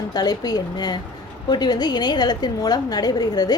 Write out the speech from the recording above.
தலைப்பு என்ன? போட்டி வந்து இணையதளத்தின் மூலம் நடைபெறுகிறது.